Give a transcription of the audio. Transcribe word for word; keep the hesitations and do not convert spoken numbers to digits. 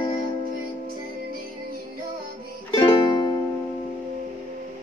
Pretending you know I'll be true.